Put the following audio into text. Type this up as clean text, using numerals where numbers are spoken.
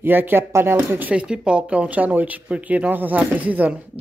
E aqui a panela que a gente fez pipoca ontem à noite, porque, nossa, nós tava precisando.